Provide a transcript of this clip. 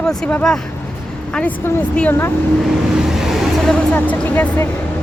বলছি বাবা আর school miss দিও না। ছেলে বলছে আচ্ছা ঠিক আছে।